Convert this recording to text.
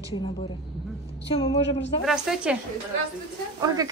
Наборы. Все, мы можем раздавать. Здравствуйте. Здравствуйте. Ой, как.